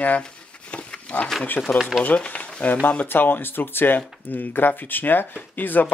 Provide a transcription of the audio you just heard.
Ach, niech się to rozłoży. Mamy całą instrukcję graficznie i zobaczcie.